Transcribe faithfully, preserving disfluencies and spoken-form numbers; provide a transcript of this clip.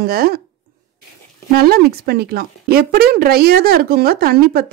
நல்லா மிக்ஸ் பண்ணிக்கலாம். எப்படியும் ட்ரையாக தான் இருக்குங்க, தண்ணி பத்த.